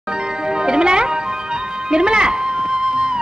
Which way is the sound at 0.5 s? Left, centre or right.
Right.